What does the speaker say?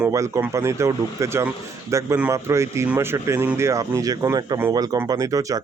Mobile কোম্পানিতেও ঢুকতে চান, দেখবেন মাত্র এই 3 মাসের ট্রেনিং দিয়ে আপনি যে কোনো একটা মোবাইল কোম্পানিতেও চাকরি।